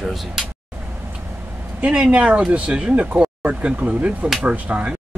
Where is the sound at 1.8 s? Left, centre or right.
Right.